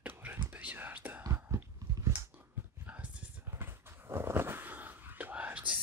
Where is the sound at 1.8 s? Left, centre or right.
Right.